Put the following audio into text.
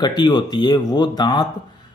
कटी होती है वो दांत।